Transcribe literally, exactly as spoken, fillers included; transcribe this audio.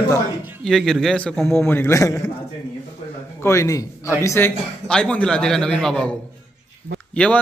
ये गिर गया, इसका कॉम्बो वोम्बो निकला। कोई नहीं, अभी से एक आईफोन दिला देगा नवीन बाबा को ये वाला।